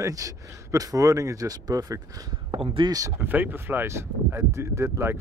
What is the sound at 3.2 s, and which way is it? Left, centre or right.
Speech, right.